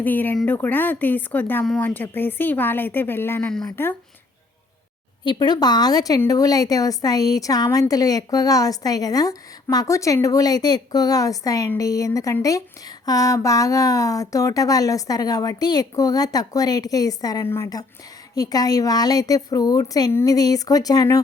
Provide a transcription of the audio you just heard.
ఇవి రెండు కూడా తీసుకొద్దాము అని చెప్పేసి ఇవాళ అయితే వెళ్ళానన్నమాట. ఇప్పుడు బాగా చెండు పూలు అయితే వస్తాయి, చామంతులు ఎక్కువగా వస్తాయి కదా. మాకు చెండు పూలు అయితే ఎక్కువగా వస్తాయండి. ఎందుకంటే బాగా తోట వాళ్ళు వస్తారు కాబట్టి ఎక్కువగా తక్కువ రేటుకే ఇస్తారనమాట. ఇక ఇవాళ అయితే ఫ్రూట్స్ ఎన్ని తీసుకొచ్చానో.